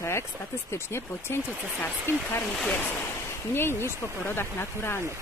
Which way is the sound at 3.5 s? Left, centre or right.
Left.